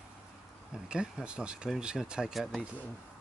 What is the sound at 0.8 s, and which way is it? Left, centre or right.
Speech, centre.